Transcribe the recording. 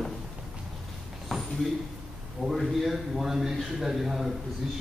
Sweep over here. You want to make sure that you have a position.